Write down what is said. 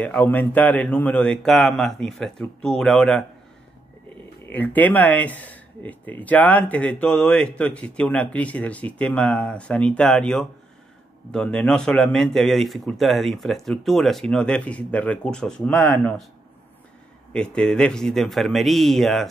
Aumentar el número de camas, de infraestructura. Ahora, el tema es, ya antes de todo esto existía una crisis del sistema sanitario, donde no solamente había dificultades de infraestructura, sino déficit de recursos humanos, déficit de enfermerías.